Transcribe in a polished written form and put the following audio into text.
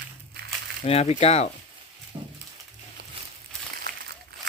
นี่นะพี่ก้าว